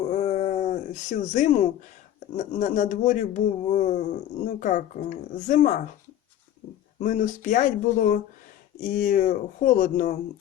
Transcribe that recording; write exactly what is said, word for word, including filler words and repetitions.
Е, Всю зиму на, на, на дворі був, е, ну як, зима. Мінус п'ять було і холодно.